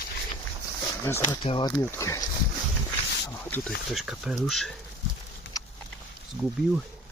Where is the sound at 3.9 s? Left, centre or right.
Centre.